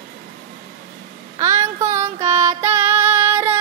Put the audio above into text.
आँखों का तारा।